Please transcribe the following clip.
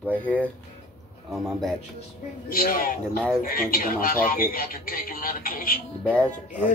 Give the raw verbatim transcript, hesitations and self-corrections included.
Right here on my back. The mask going to my pocket. The bags are.